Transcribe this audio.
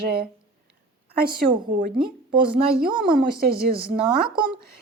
А сьогодні познайомимося зі знаком,